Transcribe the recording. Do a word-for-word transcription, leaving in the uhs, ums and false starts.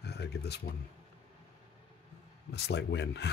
I give this one a slight win.